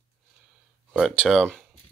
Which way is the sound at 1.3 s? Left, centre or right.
Centre.